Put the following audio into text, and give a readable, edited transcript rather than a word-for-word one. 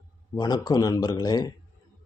வணக்கம் நண்பர்களே.